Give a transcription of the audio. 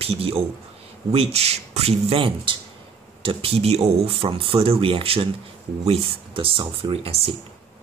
PbO, which prevent the PbO from further reaction with the sulfuric acid.